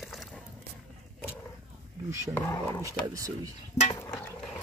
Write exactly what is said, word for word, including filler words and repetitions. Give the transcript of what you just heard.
دوشنه با بیشتر بسوی.